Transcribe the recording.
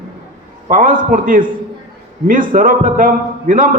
पावन स्मृतीस मी सर्वप्रथम विनम्र.